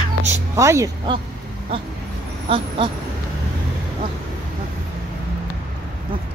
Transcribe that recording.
Şşt, hayır. Al. Al. Al. Al. Al. Al.